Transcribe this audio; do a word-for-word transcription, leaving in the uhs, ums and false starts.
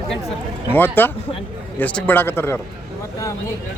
ಮೂವತ್ತ ಎಷ್ಟಕ್ಕೆ ಬೇಡಾಕತ್ತಾರ ರೀ ಅವ್ರು?